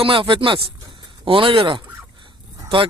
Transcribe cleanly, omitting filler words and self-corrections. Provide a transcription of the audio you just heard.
Affetmez. Ona göre. Tak.